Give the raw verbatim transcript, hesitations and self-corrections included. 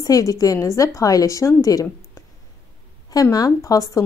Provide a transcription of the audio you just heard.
Sevdiklerinizle paylaşın derim. Hemen pastamı